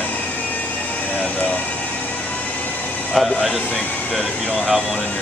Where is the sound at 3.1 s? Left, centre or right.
Centre.